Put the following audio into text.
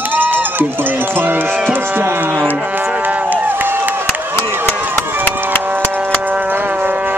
Good for a Pirates touchdown.